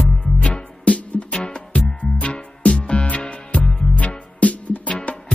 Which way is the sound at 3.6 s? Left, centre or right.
Left.